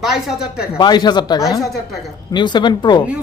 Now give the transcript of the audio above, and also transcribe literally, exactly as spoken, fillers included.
বাইশ হাজার টাকা। বাইশ হাজার টাকা। বাইশ হাজার টাকা। নিও seven pro. New.